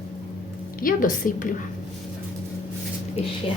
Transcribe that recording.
Я досиплю іще.